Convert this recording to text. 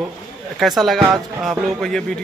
कैसा लगा आज आप लोगों को ये वीडियो?